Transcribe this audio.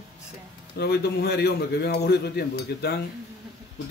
Sí. ¿No has visto mujeres y hombres que viven aburridos todo el tiempo? Que están.